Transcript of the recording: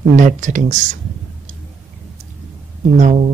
NAT settings. Now